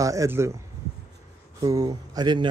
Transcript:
Ed Liu, who I didn't know.